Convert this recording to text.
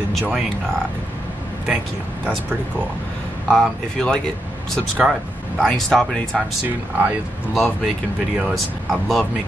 Enjoying, thank you. That's pretty cool. If you like it, subscribe. I ain't stopping anytime soon. I love making videos. I love making